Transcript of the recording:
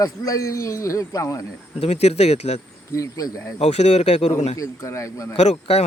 कसलंही हे सामान आहे. तुम्ही तीर्थ घेतलात? तीर्थ घ्यायचं. औषध वगैरे काय करू नाही? औषध करायचं नाही. खरं काय?